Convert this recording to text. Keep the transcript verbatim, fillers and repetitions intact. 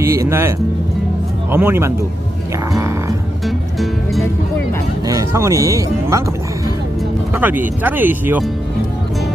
이 옛날 어머니 만두. 야, 옛날 시골 맛. 네, 성은이 만큼이다. 떡갈비 자르시오.